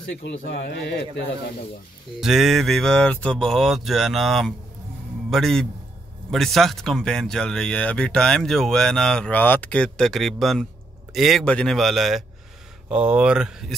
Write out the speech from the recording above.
जी viewers, तो बहुत जो है ना बड़ी बड़ी सख्त कंपेन चल रही है। अभी टाइम जो हुआ है ना, रात के तकरीबन 1 बजने वाला है और।